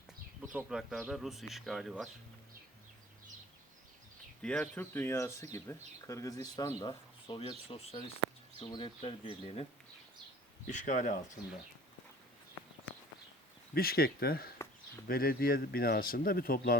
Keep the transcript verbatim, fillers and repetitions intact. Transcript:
Bu topraklarda Rus işgali var. Diğer Türk dünyası gibi Kırgızistan da Sovyet Sosyalist Cumhuriyetler Birliği'nin işgali altında. Bişkek'te belediye binasında bir toplantı.